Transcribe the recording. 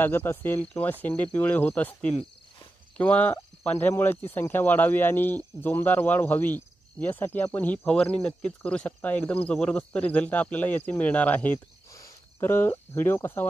लागत असेल किंवा शेंडे पिवळे होत असतील किंवा पांढऱ्या मुळ्याची संख्या वाढावी आणि जोमदार वाढ व्हावी यासाठी आपण ही फवारणी नक्कीच करू शकता. एकदम जबरदस्त रिझल्ट आपल्याला याचे मिळणार आहेत. तर व्हिडिओ कसा